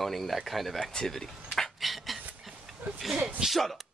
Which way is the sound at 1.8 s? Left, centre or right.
Centre.